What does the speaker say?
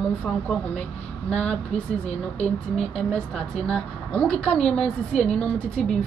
Mfa nkɔ home na pre-season no ntumi mmɛ start na wɔn keka nneɛma nsisi ani na wɔn tete bi.